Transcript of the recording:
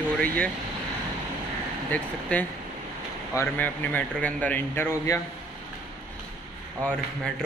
हो रही है, देख सकते हैं। और मैं अपने मेट्रो के अंदर एंटर हो गया और मेट्रो।